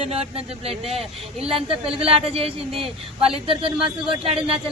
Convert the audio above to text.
నోటి నుంచి బ్లడ్, ఇల్లంతా పెలుగులాట చేసింది. వాళ్ళిద్దరితో మస్తు కొట్లాడింది నా.